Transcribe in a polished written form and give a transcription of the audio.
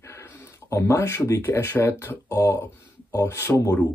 A második eset a szomorú.